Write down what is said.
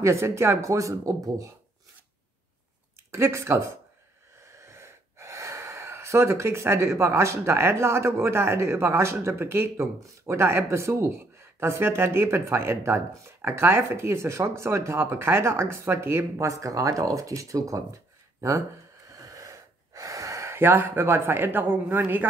Wir sind ja im großen Umbruch. Glücksgriff. So, du kriegst eine überraschende Einladung oder eine überraschende Begegnung oder einen Besuch. Das wird dein Leben verändern. Ergreife diese Chance und habe keine Angst vor dem, was gerade auf dich zukommt. Ne? Ja, wenn man Veränderungen nur negativ